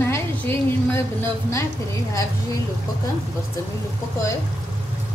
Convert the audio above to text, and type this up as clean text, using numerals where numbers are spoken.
Her jî hîn me bi nav nekirî, hev jî lûpik e, bastirmî lûpik e.